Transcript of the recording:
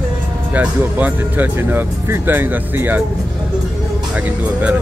Got to do a bunch of touching up. A few things I see I can do a better